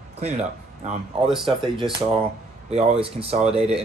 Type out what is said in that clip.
Clean it up. All this stuff that you just saw, we always consolidate it.